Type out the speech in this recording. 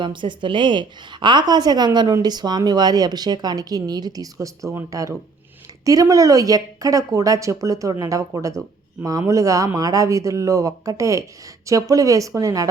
వంశస్థులే ఆకాశగంగ నుండి స్వామివారి అభిషేకానికి నీరు తీసుకొస్తూ ఉంటారు. తిరుమలలో ఎక్కడ కూడా చెప్పులతో నడవకూడదు. మామూలుగా మాడా వీధుల్లో ఒక్కటే చెప్పులు వేసుకుని.